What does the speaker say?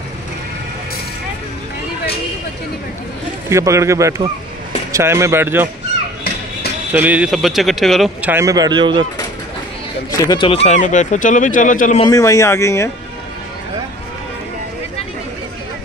ठीक है, पकड़ के बैठो, छाया में बैठ जाओ। चलिए जी, सब बच्चे इकट्ठे करो, छाया में बैठ जाओ उधर। शेखर चलो छाया में बैठो। चलो भाई चलो चलो, मम्मी वहीं आ गई हैं।